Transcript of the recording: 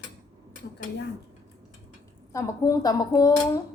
เอาไก่ย่าง ตำบักฮุงตำบักฮุง